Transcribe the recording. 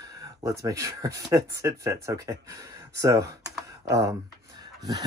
Let's make sure it fits. It fits. Okay. So,